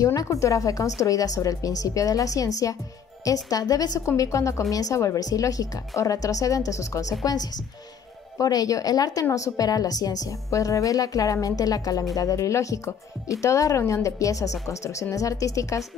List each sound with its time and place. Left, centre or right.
0.0 s speech: left
3.3 s a woman's voice: left
4.2 s speech: left
8.4 s a woman's voice: left
12.2 s speech: left